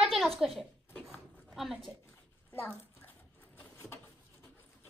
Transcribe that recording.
Then I'll squish it. I'll mix it. No.